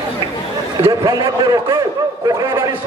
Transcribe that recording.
जे प्रमद बर'खौ कख्लाबारि।